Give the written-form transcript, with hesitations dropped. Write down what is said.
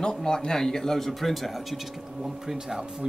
Not like now you get loads of printouts, you just get the one printout for